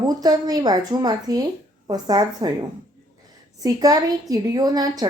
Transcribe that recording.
કબૂતરની બાજુમાંથી પસાર થયો. શિકારી કીડીઓના.